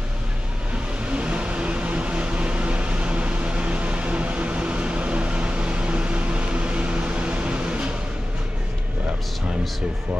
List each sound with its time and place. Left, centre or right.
1.0 s vehicle: right